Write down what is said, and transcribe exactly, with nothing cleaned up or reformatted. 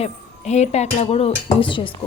Hair ప్యాక్లా కూడా use చేసుకో.